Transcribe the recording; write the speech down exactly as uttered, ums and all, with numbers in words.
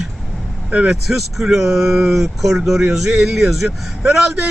Evet, hız koridoru yazıyor, elli yazıyor. Herhalde.